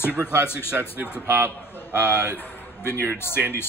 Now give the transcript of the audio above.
Super classic Chateauneuf-du-Pape Vineyard Sandy.